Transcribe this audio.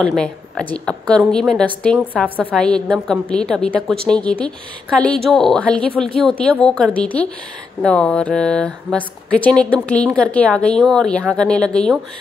में। जी अब करूँगी मैं डस्टिंग, साफ़ सफाई एकदम कंप्लीट। अभी तक कुछ नहीं की थी, खाली जो हल्की फुल्की होती है वो कर दी थी। और बस किचन एकदम क्लीन करके आ गई हूँ और यहाँ करने लग गई हूँ।